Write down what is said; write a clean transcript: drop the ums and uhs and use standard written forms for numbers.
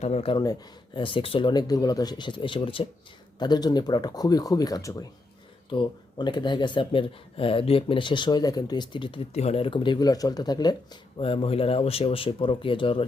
টানার কারণে সেক্সুয়ালি অনেক দুর্বলতা এসে পড়েছে, তাদের জন্য এই প্রোডাক্টটা খুবই খুবই কার্যকরী। তো অনেকে দেখা গেছে আপনার 2-1 মিনিট শেষ হয়ে যায় কিন্তু স্ত্রী তৃপ্তি হয় না, এরকম রেগুলার চলতে থাকলে মহিলারা অবশ্যই অবশ্যই পরকীয়া।